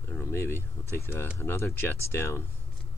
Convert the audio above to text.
I don't know, maybe. We'll take another Jets down.